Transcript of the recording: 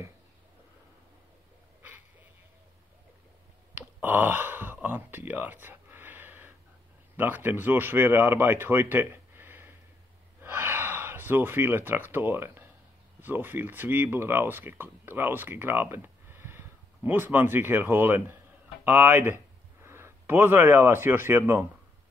Ah, Antijarca. Nach dem so schwere Arbeit heute, so viele Traktoren, so viel Zwiebel rausgegraben. Muss man sich erholen. Ajde, pozdravljam vas još jednom.